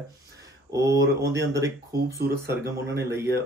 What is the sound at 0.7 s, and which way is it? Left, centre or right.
Speech, centre.